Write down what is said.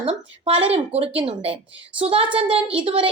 പലരും കുറിക്കുന്നുണ്ട്. സുധാചന്ദ്രൻ ഇതുവരെ